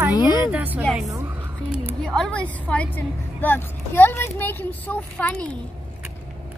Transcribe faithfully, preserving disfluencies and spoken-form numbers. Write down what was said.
Yeah, that's what I know. Really, he always fights and burps. He always make him so funny.